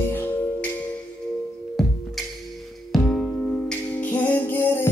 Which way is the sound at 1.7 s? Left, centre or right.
Centre.